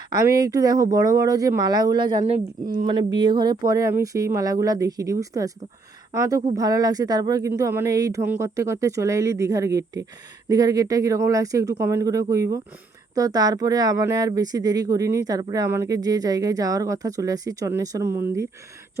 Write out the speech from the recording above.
আমি একটু দেখো বড় বড় যে মালাগুলা জানে মানে বিয়ে ঘরে পরে আমি সেই মালাগুলা দেখিনি, বুঝতে পারছো তো? আমার তো খুব ভালো লাগছে। তারপরে কিন্তু মানে এই ঢং করতে করতে চলে এলি দীঘার গেটে। দীঘার গেটটা কীরকম লাগছে একটু কমেন্ট করে কইব। তো তারপরে মানে আর বেশি দেরি করিনি, তারপরে আমাকে যে জায়গায় যাওয়ার কথা চলে আসি চন্দনেশ্বর মন্দির।